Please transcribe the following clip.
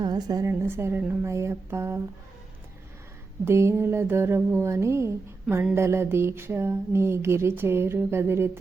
శరణ శరణమయ్యప్ప. దీనుల దొరవు అని మండల దీక్ష నీ గిరి చేరు.